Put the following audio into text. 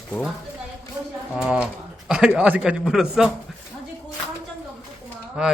아, 아직까지 물었어? 아직 거의 한장 넘었구만. 아.